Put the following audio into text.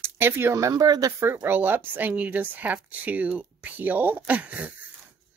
If you remember the fruit roll-ups and you just have to peel.